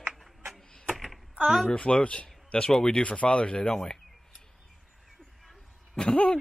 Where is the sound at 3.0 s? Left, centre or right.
Left.